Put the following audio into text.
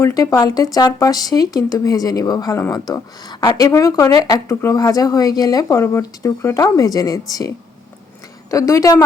উল্টে পাল্টে চারপাশেই কিন্তু ভেজে নিব ভালো মতো। আর এভাবে করে এক টুকরো ভাজা হয়ে গেলে পরবর্তী টুকরোটাও ভেজে নিচ্ছি। তো দুইটা।